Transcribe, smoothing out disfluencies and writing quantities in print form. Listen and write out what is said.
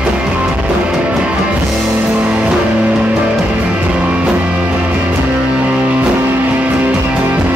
(no speech)